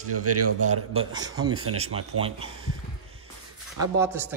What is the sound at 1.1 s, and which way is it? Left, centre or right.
A man's voice, centre.